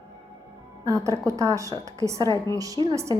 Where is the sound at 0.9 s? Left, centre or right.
Centre.